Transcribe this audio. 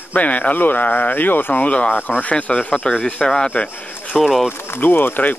Bene, allora io sono venuto a conoscenza del fatto che esistevate solo 2 o 3,